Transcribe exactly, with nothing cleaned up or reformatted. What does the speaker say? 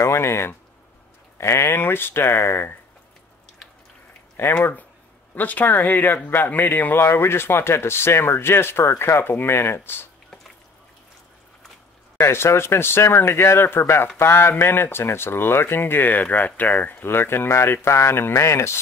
Going in. And we stir. And we're, let's turn our heat up about medium low. We just want that to simmer just for a couple minutes. Okay, so it's been simmering together for about five minutes and it's looking good right there. Looking mighty fine, and man, it